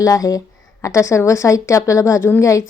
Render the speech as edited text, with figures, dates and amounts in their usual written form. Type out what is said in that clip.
आहे. आता सर्व साहित्य आपल्याला भाजून घ्यायचं.